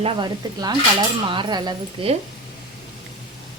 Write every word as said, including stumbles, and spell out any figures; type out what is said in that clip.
நல்லா வறுத்துக்கலாம், கலர் மாறுற அளவுக்கு.